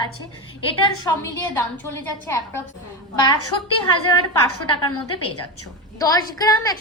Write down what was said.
আছে। এটার সব মিলিয়ে দাম চলে যাচ্ছে অ্যাপ্রক্স 62,500 টাকার মধ্যে পেয়ে যাচ্ছ। 10 গ্রাম।